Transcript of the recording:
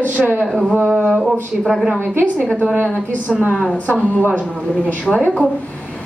В общей программе песни, которая написана самому важному для меня человеку.